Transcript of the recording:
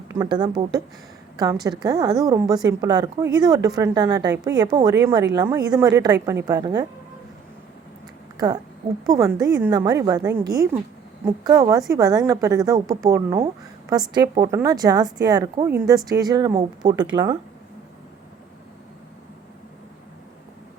மட்டும் தான் போட்டு காமிச்சிருக்கேன். அதுவும் ரொம்ப சிம்பிளாக இருக்கும். இது ஒரு டிஃப்ரெண்ட்டான டைப்பு. எப்போ ஒரே மாதிரி இல்லாமல் இது மாதிரியே ட்ரை பண்ணி பாருங்கள். உப்பு வந்து இந்த மாதிரி வதங்கி முக்கால்வாசி வதங்கின பிறகு தான் உப்பு போடணும். ஃபஸ்ட்டே போட்டோம்னா ஜாஸ்தியாக இருக்கும். இந்த ஸ்டேஜில் நம்ம உப்பு போட்டுக்கலாம்.